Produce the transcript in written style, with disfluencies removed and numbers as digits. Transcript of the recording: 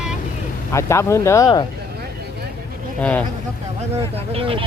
อาจับพื้นเด้อ แตะไว้เลยแตะไว้เลย